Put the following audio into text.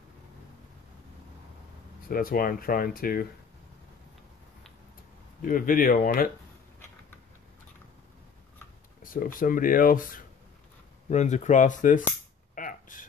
So that's why I'm trying to do a video on it. So if somebody else runs across this, ouch,